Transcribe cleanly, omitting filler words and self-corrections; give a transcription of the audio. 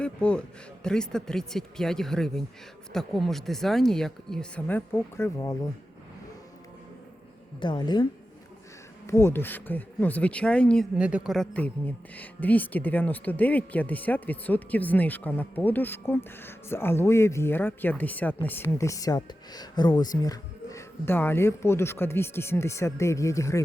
По 335 гривень. В такому ж дизайні, як і саме покривало. Далі подушки, ну, звичайні, не декоративні. 299, 50% знижка на подушку з алоє Вера 50 на 70 розмір. Далі подушка 279 гривень.